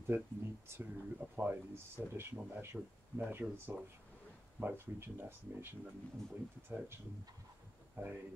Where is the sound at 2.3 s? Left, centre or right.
Right.